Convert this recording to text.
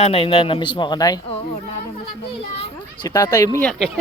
Nanay, na-miss mo ako, Nay? Oo, na-miss na miss ka. Si tatay umiyak eh.